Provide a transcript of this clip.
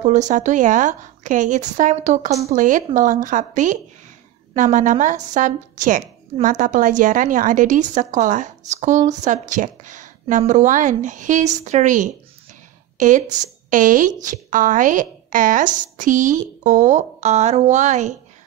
21 ya. Oke, it's time to complete, melengkapi nama-nama subject, mata pelajaran yang ada di sekolah, school subject. Number one, history. It's history.